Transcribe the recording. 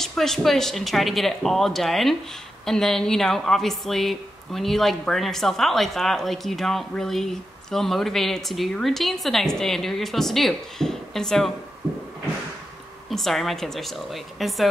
Push, push, push, and try to get it all done. And then, you know, obviously when you like burn yourself out like that, like you don't really feel motivated to do your routines the next day and do what you're supposed to do. And so, I'm sorry, my kids are still awake. And so